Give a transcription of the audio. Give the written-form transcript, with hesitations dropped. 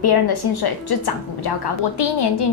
别人的薪水就涨幅比较高。我第一年进。